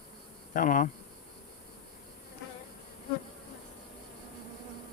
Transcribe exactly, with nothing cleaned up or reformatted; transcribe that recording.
Tamam.